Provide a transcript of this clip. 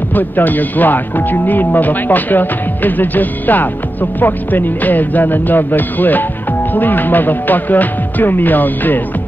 Put down your Glock. What you need, motherfucker, is to just stop. So fuck spending eds on another clip. Please, motherfucker, feel me on this.